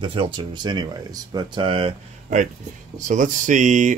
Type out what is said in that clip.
the filters anyways. But all right, so let's see.